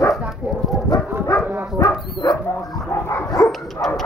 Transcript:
Daar kun je nog.